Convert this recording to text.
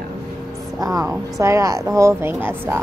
Oh, so I got the whole thing messed up.